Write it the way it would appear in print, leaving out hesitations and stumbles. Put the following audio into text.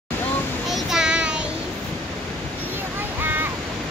Hey guys, we are at